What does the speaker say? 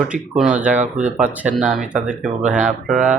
সঠিক কোনো জায়গা খুঁজে পাচ্ছেন না, আমি তাদেরকে বলবো হ্যাঁ, আপনারা।